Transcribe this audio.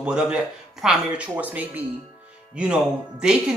Whatever that primary choice may be, you know, they can.